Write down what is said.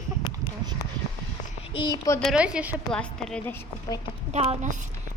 Картошкою. І по дорозі ще пластири десь купити. Да, у нас.